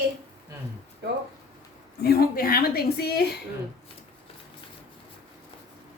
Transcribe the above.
อืม จบ มีหกเดี๋ยวหามาติ่งสี่ อืม